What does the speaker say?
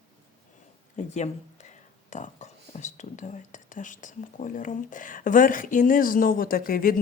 Є. Так, ось тут давайте теж цим кольором. Верх і низ знову таки від.